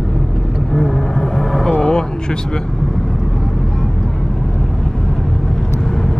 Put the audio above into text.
О, ничего себе.